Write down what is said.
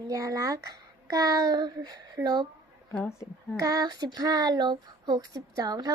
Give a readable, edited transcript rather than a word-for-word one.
ญลักษณ์9ลบ 95 95ลบ62